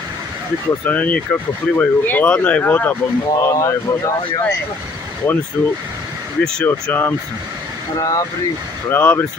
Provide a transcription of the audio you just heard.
Slikao sam na njih kako plivaju, hladna je voda, bogme, hladna je voda. Oni su više od čamca. Hrabri. Hrabri su.